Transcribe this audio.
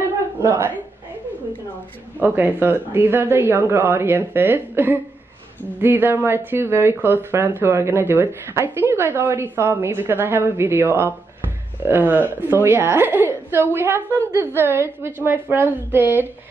No, I think we can all do. Okay, so these are the younger audiences. These are my two very close friends who are gonna do it. I think you guys already saw me because I have a video up. So yeah. So we have some desserts which my friends did.